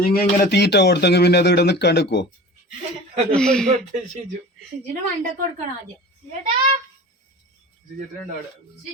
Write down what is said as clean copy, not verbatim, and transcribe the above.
ഇങ്ങനെ തീറ്റ കൊടുത്തെങ്കിൽ പിന്നെ അത് ഇവിടെ നിൽക്കാണ്ടിക്കോ? ഷിജുന് മണ്ടക്ക് കൊടുക്കണം ആദ്യം. ഷിജുട്ടനുണ്ടോ അവിടെ?